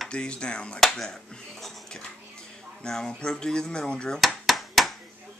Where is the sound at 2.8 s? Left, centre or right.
Centre.